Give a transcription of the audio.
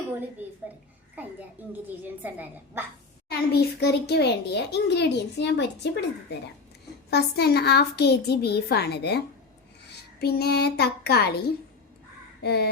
അടിപൊളി ബീഫ് കറി. അതിന്റെ ഇൻഗ്രീഡിയൻസ് ഉണ്ടല്ലോ, വാ. ആണ് ബീഫ് കറിക്ക് വേണ്ടിയ ഇൻഗ്രീഡിയൻസ് ഞാൻ പരിചയപ്പെടുത്തി തരാം. ഫസ്റ്റ് തന്നെ 1/2 kg ബീഫാണിത്. പിന്നെ തക്കാളി,